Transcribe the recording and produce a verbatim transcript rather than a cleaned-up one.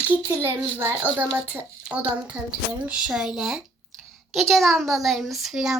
Glitterlarımız var. Odama odamı tanıtıyorum şöyle. Gece lambalarımız falan.